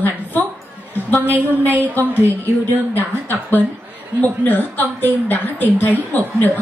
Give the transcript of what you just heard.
Hạnh phúc. Và ngày hôm nay con thuyền yêu đương đã cập bến, một nửa con tim đã tìm thấy một nửa.